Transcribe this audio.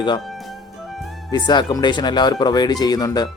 Visa, accommodation എല്ലാവരും provide ചെയ്യുന്നുണ്ട്.